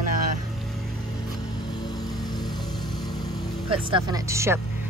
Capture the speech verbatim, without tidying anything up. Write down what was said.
And uh, put stuff in it to ship.